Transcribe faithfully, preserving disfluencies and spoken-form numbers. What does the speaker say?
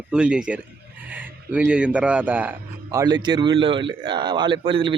Cool చేశారు. Cool చేసిన తర్వాత వాళ్ళు వచ్చారు, వీళ్ళు వాళ్ళు వాళ్ళ పోలీసులు.